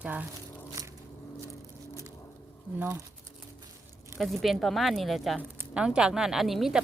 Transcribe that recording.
จ้ะ เนาะ ก็สิเป็นประมาณนี้แหละจ้ะหลังจากนั้นอันนี้มีแต่